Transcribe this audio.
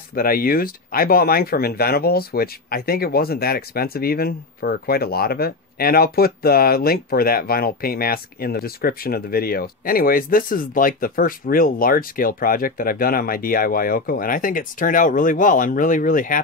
That I used. I bought mine from Inventables, which I think it wasn't that expensive even for quite a lot of it. And I'll put the link for that vinyl paint mask in the description of the video. Anyways, this is like the first real large-scale project that I've done on my DIY Oko, and I think it's turned out really well. I'm really, really happy.